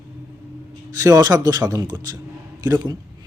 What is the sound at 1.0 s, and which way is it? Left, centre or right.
Speech, right.